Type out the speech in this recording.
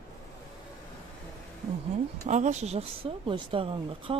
Ағашы жақсы, былай ұстағанға.